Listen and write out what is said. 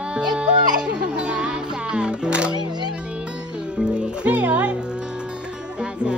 Đã xa rồi tiếng cười.